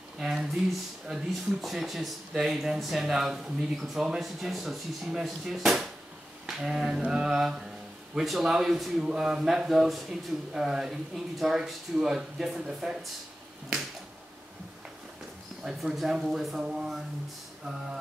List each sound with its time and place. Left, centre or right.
0.2 s a sound: centre
1.0 s speech: centre
6.4 s mantra: centre
15.6 s speech: centre